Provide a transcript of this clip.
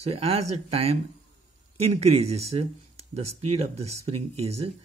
So as the time increases, the speed of the spring is